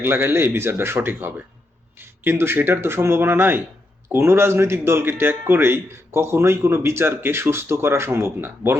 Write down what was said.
লাগাইলে এই বিচারটা সঠিক হবে। কিন্তু সেটার তো সম্ভাবনা নাই। কোনো রাজনৈতিক দলকে ট্যাগ করেই কখনোই কোনো বিচারকে সুস্থ করা সম্ভব না, বরং।